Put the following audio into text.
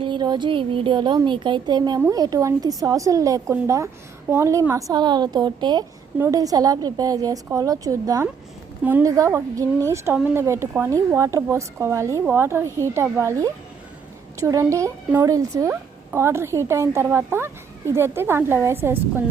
ఈరోజు ఈ వీడియోలో మీకైతే మేము ఎటువంటి సాసులు లేకుండా ఓన్లీ మసాలాలతోటే నూడిల్స్ ఎలా ప్రిపేర్ చేసుకోవాలో చూద్దాం. ముందుగా ఒక గిన్నె స్టవ్ మీద పెట్టుకొని వాటర్ పోసుకోవాలి. వాటర్ హీట్ అవ్వాలి. చూడండి, noodles water heat అయిన తర్వాత ఇదైతే దాంట్లో వేసేసుకుందాం.